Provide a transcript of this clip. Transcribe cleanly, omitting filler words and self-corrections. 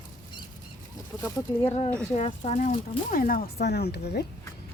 ఎప్పటికప్పుడు క్లియర్ చేస్తూనే ఉంటాము, అయినా వస్తూనే ఉంటుంది అది.